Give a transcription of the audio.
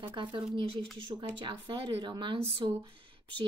Ta karta również, jeśli szukacie afery, romansu,